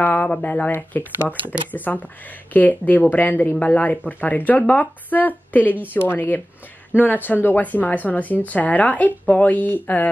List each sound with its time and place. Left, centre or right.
0.0 s speech: left